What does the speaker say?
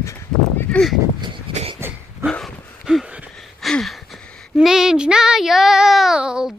Ninja.